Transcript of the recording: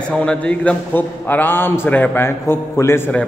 ऐसा होना चाहिए एकदम खूब आराम से रह पाएँ, खूब खुले से रह।